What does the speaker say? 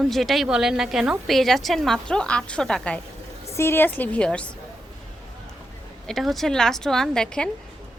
যেটাই বলেন না কেন, পেয়ে যাচ্ছেন মাত্র 800 টাকায়। সিরিয়াসলি ভিউয়ার্স, এটা হচ্ছে লাস্ট ওয়ান, দেখেন।